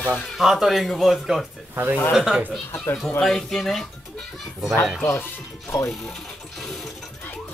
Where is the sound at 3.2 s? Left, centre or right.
Centre.